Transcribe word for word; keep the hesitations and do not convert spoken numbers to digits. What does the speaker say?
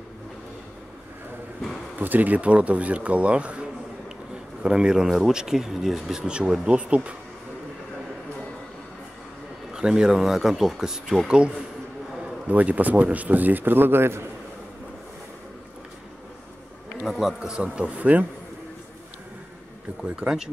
Повторители поворотов в зеркалах. Хромированные ручки. Здесь бесключевой доступ. Хромированная окантовка стекол. Давайте посмотрим, что здесь предлагает. Накладка Санта-Фе. Такой экранчик.